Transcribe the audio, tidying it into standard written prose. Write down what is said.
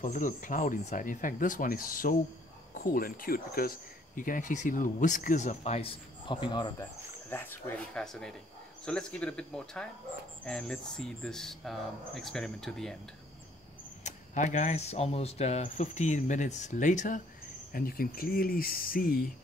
A little cloud inside. In fact, this one is so cool and cute because you can actually see little whiskers of ice popping out of that. That's really fascinating. So let's give it a bit more time and let's see this experiment to the end. Hi guys, almost 15 minutes later, and you can clearly see